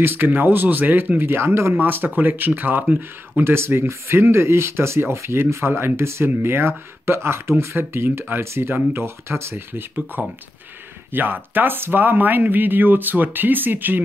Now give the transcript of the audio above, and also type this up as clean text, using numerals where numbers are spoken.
Sie ist genauso selten wie die anderen Master Collection Karten und deswegen finde ich, dass sie auf jeden Fall ein bisschen mehr Beachtung verdient, als sie dann doch tatsächlich bekommt. Ja, das war mein Video zur TCG.